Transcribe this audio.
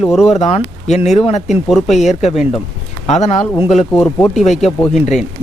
ஒருவர்தான் என் நிறுவனத்தின் பொறுப்பை ஏற்க வேண்டும். அதனால் உங்களுக்கு ஒரு போட்டி வைக்கப் போகின்றேன்.